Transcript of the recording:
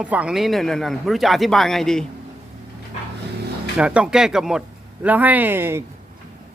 ฝั่งนี้เนี่ยนั่นไม่รู้จะอธิบายไงดี นะต้องแก้กับหมด แล้วให้